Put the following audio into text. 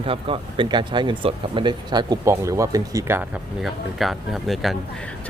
ครับก็เป็นการใช้เงินสดครับไม่ได้ใช้คูปองหรือว่าเป็นคีย์การ์ดครับนี่ครับเป็นการ์ดนะครับในการ